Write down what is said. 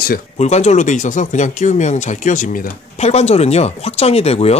볼관절로 돼 있어서 그냥 끼우면 잘 끼워집니다. 팔관절은요, 확장이 되고요.